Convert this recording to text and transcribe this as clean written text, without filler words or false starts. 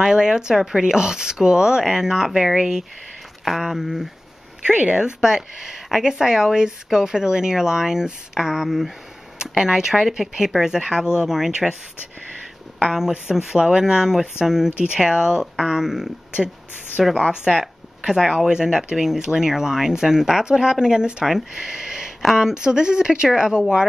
My layouts are pretty old school and not very creative, but I guess I always go for the linear lines, and I try to pick papers that have a little more interest, with some flow in them, with some detail, to sort of offset, because I always end up doing these linear lines, and that's what happened again this time. So this is a picture of a